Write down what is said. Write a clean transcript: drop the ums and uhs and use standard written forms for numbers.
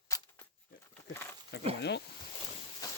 예, 오케이. 잠깐만요.